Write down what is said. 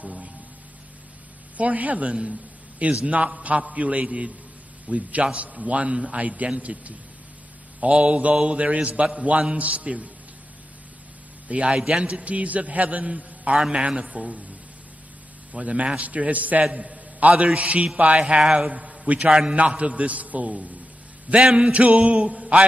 For heaven is not populated with just one identity, although there is but one Spirit. The identities of heaven are manifold. For the Master has said, "Other sheep I have which are not of this fold. Them too I